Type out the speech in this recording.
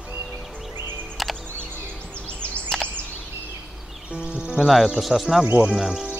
Именно эта сосна горная.